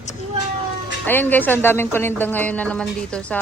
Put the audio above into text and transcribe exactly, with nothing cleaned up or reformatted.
Ayan guys, ang daming paninda ngayon na naman dito sa